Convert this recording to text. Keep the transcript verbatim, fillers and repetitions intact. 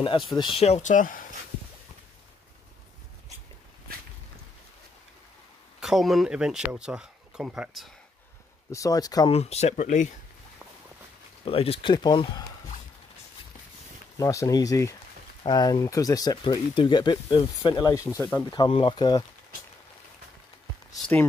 And as for the shelter, Coleman Event Shelter Compact. The sides come separately, but they just clip on nice and easy, and because they're separate you do get a bit of ventilation so it don't become like a steam.